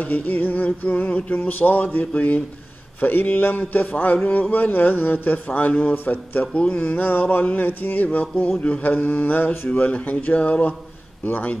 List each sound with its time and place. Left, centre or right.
0.0 s a man's voice: left
7.0 s a man's voice: left
11.2 s a man's voice: left